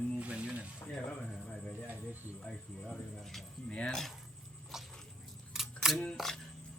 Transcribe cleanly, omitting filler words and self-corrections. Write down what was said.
หมู่เพิ่นอยู่นั่น แย่ว่ามันหาไปไปได้ได้สู่ไอ้สู่แล้วเลยนะ แม่นขึ้น